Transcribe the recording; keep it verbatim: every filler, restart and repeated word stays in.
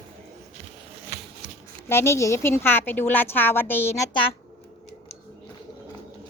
และนี่เดี๋ยวยายพินพาไปดูราชาวดีนะจ๊ะ